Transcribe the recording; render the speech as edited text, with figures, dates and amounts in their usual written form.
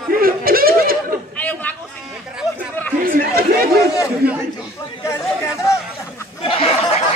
Ayo mlaku sing.